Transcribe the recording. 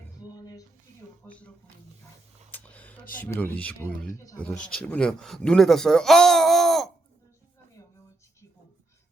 구원의 손길이 올 것으로 보입니다. 11월 25일 8시 7분이에요. 눈에다 써요. 아! 아! 생각의 영역을 지키고.